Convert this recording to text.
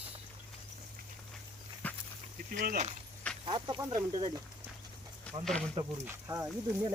किती वेळ झाला? आता 15 मिनिटं झाली. 15 मिनिटापूर्वी. हा, इथून नेलं.